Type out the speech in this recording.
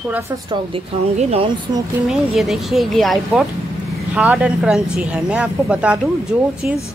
थोड़ा सा स्टॉक दिखाऊंगी नॉन स्मोकी में। ये देखिए, ये iPod hard and crunchy है। मैं आपको बता दूं, जो चीज़